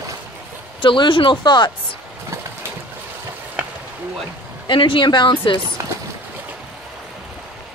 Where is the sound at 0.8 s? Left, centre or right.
Left.